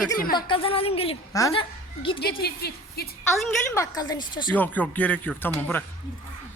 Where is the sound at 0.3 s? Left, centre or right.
Centre.